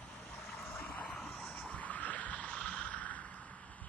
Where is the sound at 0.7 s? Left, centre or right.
Left.